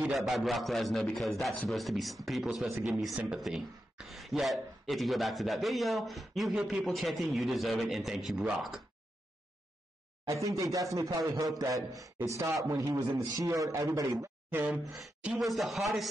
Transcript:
Beat up by Brock Lesnar because that's supposed to be, people supposed to give me sympathy. Yet, if you go back to that video, you hear people chanting, "You deserve it," and "Thank you, Brock." I think they definitely probably hoped that it stopped when he was in the Shield. Everybody loved him. He was the hottest